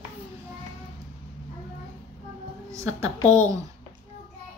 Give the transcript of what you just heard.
សុទ្ធតែពង។